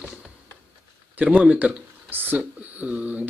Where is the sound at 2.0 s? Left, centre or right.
Right.